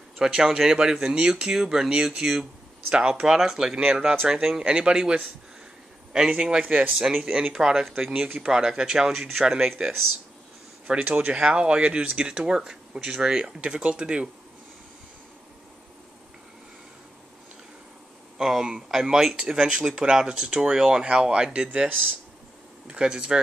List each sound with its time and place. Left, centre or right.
0.2 s speech: centre
6.9 s speech: centre
7.3 s speech: centre
8.1 s speech: right
8.4 s speech: centre
11.1 s speech: right
18.4 s speech: centre
22.8 s speech: centre